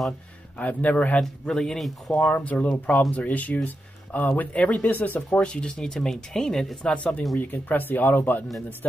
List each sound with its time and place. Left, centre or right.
0.6 s speech: left
1.5 s speech: centre
2.0 s speech: left; by 6.9 s centre
6.9 s speech: left